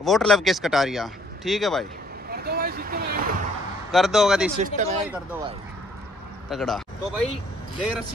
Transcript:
Vote Lavkesh Kataria. ठीक है भाई, कर दो सिस्टम कर दो भाई तगड़ा। तो भाई।